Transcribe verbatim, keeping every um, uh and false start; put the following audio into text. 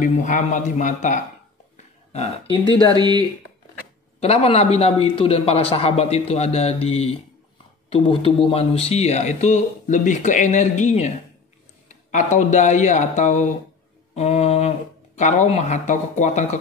Muhammad di mata. Nah, inti dari kenapa nabi-nabi itu dan para sahabat itu ada di tubuh-tubuh manusia itu lebih ke energinya atau daya atau eh, karomah atau kekuatan.